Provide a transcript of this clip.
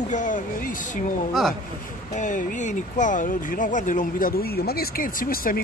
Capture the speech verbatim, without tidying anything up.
Luca, carissimo, Ah. eh, vieni qua. Lo dice, no, guarda, l'ho invitato io. Ma che scherzi, questo è amico.